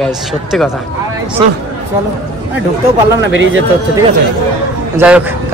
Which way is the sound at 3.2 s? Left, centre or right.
Right.